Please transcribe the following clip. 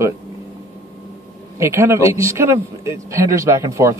But it just kind of, it panders back and forth.